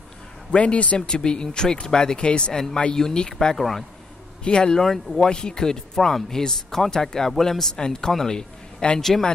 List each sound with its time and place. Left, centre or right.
0.5 s speech: left
2.5 s speech: centre
4.7 s speech: centre
5.3 s speech: left